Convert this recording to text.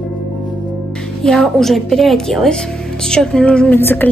Я уже переоделась. Сейчас мне нужно будет.